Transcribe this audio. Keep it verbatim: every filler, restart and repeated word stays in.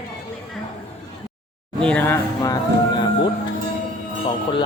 นี่นะฮะ มาถึงบูธ ของคน